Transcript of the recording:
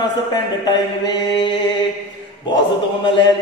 سپینڈ ٹائم وے۔ باس توں میں لے۔